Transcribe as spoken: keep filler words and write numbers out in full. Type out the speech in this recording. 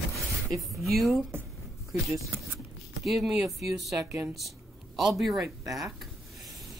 If you could just give me a few seconds, I'll be right back.